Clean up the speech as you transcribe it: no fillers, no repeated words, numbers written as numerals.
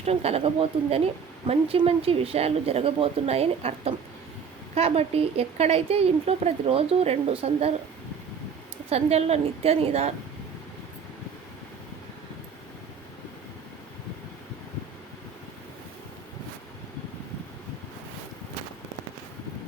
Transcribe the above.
కలగబోతుందని, మంచి మంచి విషయాలు జరగబోతున్నాయని అర్థం. కాబట్టి ఎక్కడైతే ఇంట్లో ప్రతిరోజు 2 సంధ్యల్లో నిత్య.